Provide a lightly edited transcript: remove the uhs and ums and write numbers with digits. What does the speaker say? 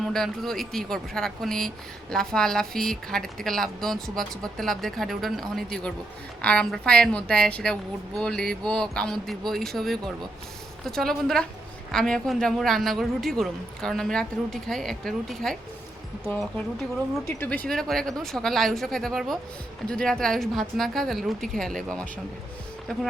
উডান শুধু ইতি করবো সারাক্ষণই, লাফা লাফি, খাটের থেকে লাফ দন, সুবাত সুবাতে লাফ দিয়ে খাটে উঠান, এখন ইতি করবো। আর আমরা পায়ের মধ্যে সেটা উঠবো, লেবো, কামড় দিব, এইসবই করবো। তো চলো বন্ধুরা, আমি এখন যাবো রান্না করে রুটি করুম, কারণ আমি রাতে রুটি খাই, একটা রুটি খাই। তো এখন রুটি করবো, রুটি একটু বেশি করে করে একদম সকালে আয়ুষও খাইতে পারবো। যদি রাতে আয়ুষ ভাত না খায় তাহলে রুটি খেয়ে নেবো আমার সঙ্গে। তখন।